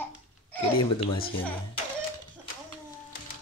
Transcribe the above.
کیہڑیاں بدمعاشیاں نیں؟